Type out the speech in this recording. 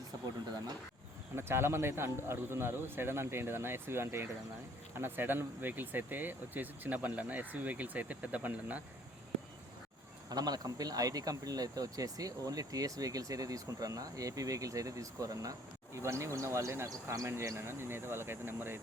Support ఉంటుందన్న. అన్న, చాలామంది అయితే అడుగుతున్నారు, సెడన్ అంటే ఏంటిదన్న, ఎస్యూవీ అంటే ఏంటిదన్న అని. అన్న, సెడన్ వెహికల్స్ అయితే వచ్చేసి చిన్న బండ్లు అన్న, ఎస్యూవీ వెహికల్స్ అయితే పెద్ద బండ్లు అన్న. అన్న, మన కంపెనీ IT కంపెనీలో అయితే వచ్చేసి only TS vehicles అయితే తీసుకుంటారన్న, ఏపీ వెహికల్స్ అయితే తీసుకోరన్న. ఇవన్నీ ఉన్న వాళ్ళే నాకు కామెంట్ చేయండి అన్న. నేనైతే వాళ్ళకైతే నెంబర్ అయితే.